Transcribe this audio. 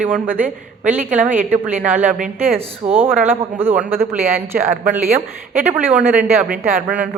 9, வெள்ளிக்கிழமை 8.4 அப்படின்ட்டு ஓவராலாக பார்க்கும்போது 9.5 அர்பன்லேயும் 8.12 அப்படின்ட்டு அர்பன் அண்ட்.